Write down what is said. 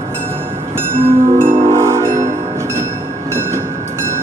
(no speech)